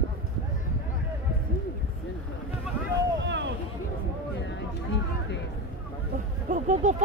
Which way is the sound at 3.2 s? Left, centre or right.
Right.